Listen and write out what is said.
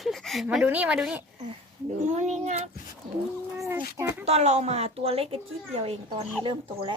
มาดูนี่มาดูนี่ ดู น่ารักจัง ตอนเรามาตัวเล็กกระจี๊ดเดียวเองตอนนี้เริ่มโตแล้ว